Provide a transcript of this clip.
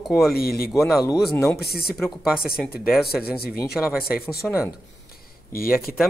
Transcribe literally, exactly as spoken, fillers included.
Ali, ligou na luz, não precisa se preocupar se é cento e dez ou se é duzentos e vinte, ela vai sair funcionando. E aqui também.